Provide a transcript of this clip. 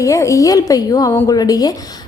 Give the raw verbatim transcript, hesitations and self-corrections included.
இயல்பையும் அவங்களுடைய.